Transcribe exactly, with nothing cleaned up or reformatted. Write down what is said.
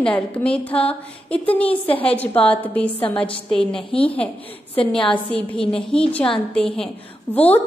नरक में था। इतनी सहज बात भी समझते नहीं है, सन्यासी भी नहीं जानते हैं। वो।